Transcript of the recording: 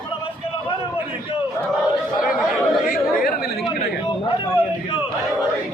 കേറുന്നില്ല നിങ്ങൾക്കിടയ്ക്ക്.